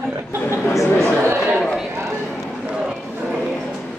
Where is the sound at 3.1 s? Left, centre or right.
Right.